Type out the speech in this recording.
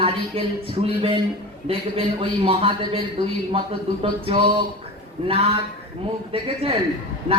নারিকেল ছুলবেন, দেখবেন ওই মহাদেবের দুই মতো দুটো চোখ, নাক, মুখ দেখেছেন?